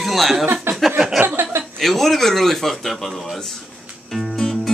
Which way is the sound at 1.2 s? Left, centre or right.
Right.